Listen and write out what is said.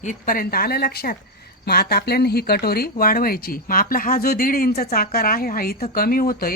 इथपर्यंत आलं लक्षात? मग आता आपल्याला ही कटोरी वाढवायची. मग आपला हा जो 1.5 इंचाचा आकार आहे हा इथं कमी होतोय.